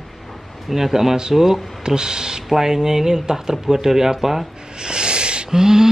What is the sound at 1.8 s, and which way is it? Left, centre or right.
Speech, right.